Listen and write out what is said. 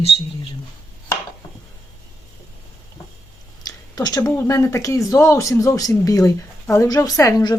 Ріжемо. То ще був у мене такий зовсім-зовсім білий, але вже все, він вже.